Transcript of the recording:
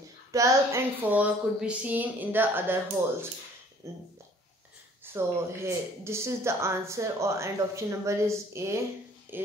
12 and 4 could be seen in the other holes. So here, this is the answer, and option number is A.